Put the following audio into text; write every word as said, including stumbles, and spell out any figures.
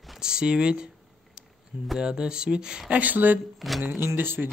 Seaweed, the other seaweed. Actually, in this video.